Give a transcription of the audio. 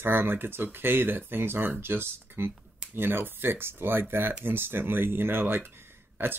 Time. Like, it's okay that things aren't just, you know, fixed like that instantly, you know, like that's